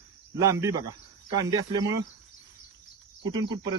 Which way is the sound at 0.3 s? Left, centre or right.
Centre.